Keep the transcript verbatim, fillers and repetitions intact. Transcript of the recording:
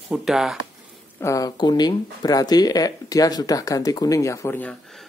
Udah eh, kuning, berarti eh, dia sudah ganti kuning ya furnya.